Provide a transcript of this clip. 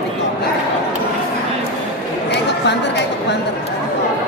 Kayak ikut banter, kayak ikut banter.